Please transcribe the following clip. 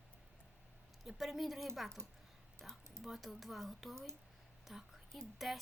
Я переміг другий батл. Так, батл 2 готовий. Так, і 10.